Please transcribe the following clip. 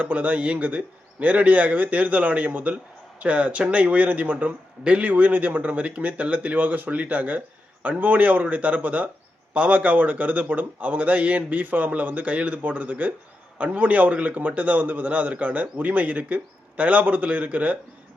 தரப்புல தான் இயங்குது. நேரடியாகவே தேர்தல் ஆணையம் முதல் சென்னை உயர்நீதிமன்றம், டெல்லி உயர்நீதிமன்றம் வரைக்குமே தெள்ள தெளிவாக சொல்லிட்டாங்க. அன்புமணி அவர்களுடைய தரப்பு தான் பாமகவோட கருதப்படும். அவங்க தான் A and B ஃபார்மில் வந்து கையெழுத்து போடுறதுக்கு அன்புமணி அவர்களுக்கு மட்டும்தான் வந்து பார்த்தீங்கன்னா அதற்கான உரிமை இருக்கு. தைலாபுரத்தில் இருக்கிற